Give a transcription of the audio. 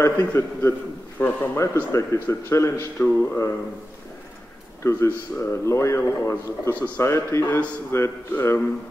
I think that from my perspective, the challenge to this loyal or to society is that.